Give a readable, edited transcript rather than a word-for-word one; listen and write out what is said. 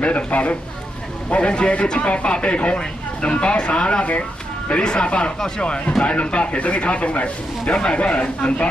买200咯。我讲这个一包180块呢，两包36个，卖你300咯，够少的。来200，摕转去炒饭来，200块来，两包。